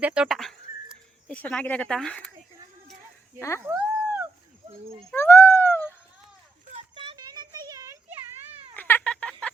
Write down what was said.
ಇದೇ ತೋಟ ಎಷ್ಟು ಚೆನ್ನಾಗಿದೆ ಗೊತ್ತಾ? ಆ?